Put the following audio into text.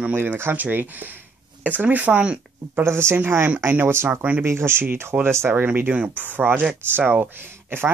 I'm leaving the country. It's going to be fun, but at the same time, I know it's not going to be because she told us that we're going to be doing a project, so if I'm